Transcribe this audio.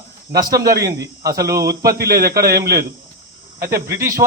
నష్టం జరిగింది. అసలు ఉత్పత్తి లేదు, ఎక్కడ ఏం లేదు. అయితే బ్రిటిష్.